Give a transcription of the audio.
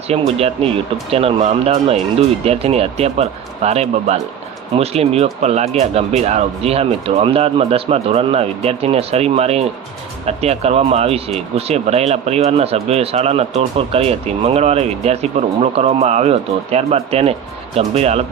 CM ગુજરાતની YouTube ચેનલમાં અમદાવાદમાં હિન્દુ વિદ્યાર્થીની હત્યા પર ભારે બબાલ, મુસ્લિમ યુવક પર લાગ્યા ગંભીર આરોપ. જી હા મિત્રો, અમદાવાદમાં 10મા ધોરણના વિદ્યાર્થીને છરી મારી હત્યા કરવામાં આવી છે. ગુસ્સે ભરાયેલા પરિવારના સભ્યોએ શાળાના તોડફોડ કરી હતી. મંગળવારે વિદ્યાર્થી પર હુમલો કરવામાં આવ્યો હતો, ત્યારબાદ તેને ગંભીર હાલતમાં.